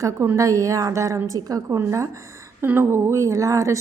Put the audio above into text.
చిక్కకుండా, ఏ ఆధారం చిక్కకుండా నువ్వు ఎలా అరెస్ట్?